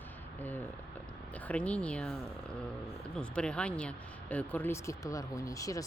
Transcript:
Хранення, ну, зберігання королівських пеларгоній. Ще раз.